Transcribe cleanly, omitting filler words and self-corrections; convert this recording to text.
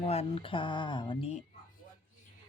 วันค่ะ วันนี้